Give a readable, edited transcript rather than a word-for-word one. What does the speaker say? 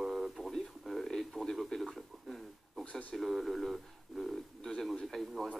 Pour vivre et pour développer le club, quoi. Donc ça, c'est le deuxième objectif. Il nous reste